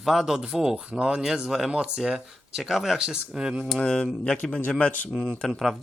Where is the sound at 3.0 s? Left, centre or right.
Centre.